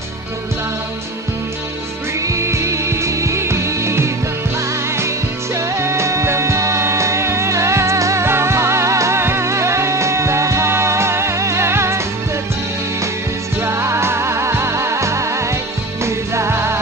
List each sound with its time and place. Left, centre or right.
2.2 s music: right
13.6 s music: right